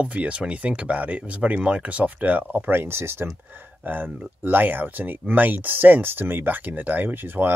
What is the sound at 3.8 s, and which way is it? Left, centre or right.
Speech, right.